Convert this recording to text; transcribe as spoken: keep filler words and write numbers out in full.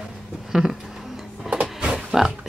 Well,